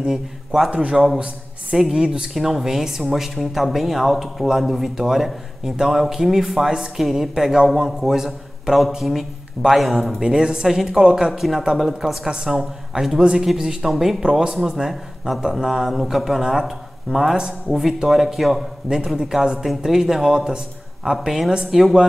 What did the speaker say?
De 4 jogos seguidos que não vence, o must win está bem alto pro lado do Vitória, então é o que me faz querer pegar alguma coisa para o time baiano, beleza? Se a gente colocar aqui na tabela de classificação, as duas equipes estão bem próximas, né, no campeonato, mas o Vitória aqui, ó, dentro de casa tem 3 derrotas apenas e o